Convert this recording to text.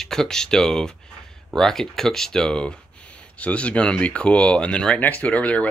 Cookstove, rocket cook stove. So this is going to be cool. And then right next to it over there